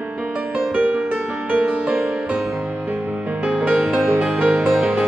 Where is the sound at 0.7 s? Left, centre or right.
Right.